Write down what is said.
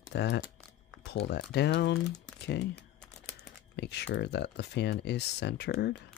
That, pull that down, okay. Make sure that the fan is centered.